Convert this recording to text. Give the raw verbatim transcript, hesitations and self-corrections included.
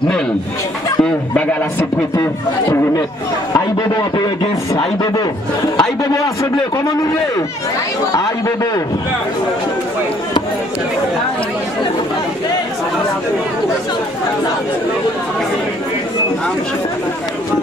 Nel. Et bagay la se prêté pour remettre. Ayibobo Anperè Gens, Ayibobo. Ayibobo Assemblée, comment nous voulons? Ayibobo.